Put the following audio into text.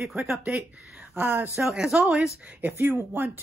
A quick update. So as always, if you want